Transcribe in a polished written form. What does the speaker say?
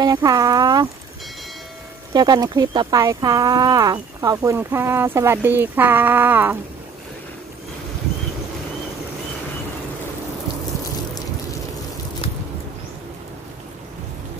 นะคะ เจอกันในคลิปต่อไปค่ะ ขอบคุณค่ะ สวัสดีค่ะ